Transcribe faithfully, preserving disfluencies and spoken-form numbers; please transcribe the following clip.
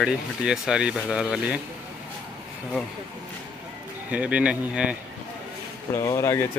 बड़ी, बट ये सारी बाजार वाली है, तो ये भी नहीं है। थोड़ा और आगे।